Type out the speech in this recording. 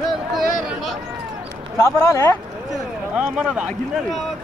చేపరాలే మన తాగింది.